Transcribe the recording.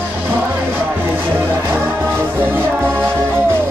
Party rock is in the house tonight.